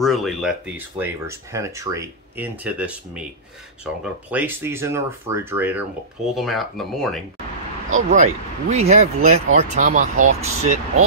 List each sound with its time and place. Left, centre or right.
0.0 s speech: centre
7.9 s speech: right